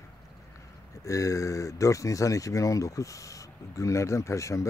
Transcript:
4 Nisan 2019 günlerden Perşembe.